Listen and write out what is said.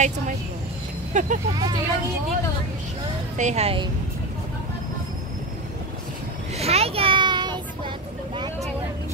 Hi to my vlog. Say hi. Hi guys! Welcome back to